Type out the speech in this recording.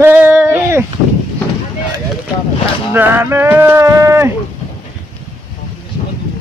Ang dami!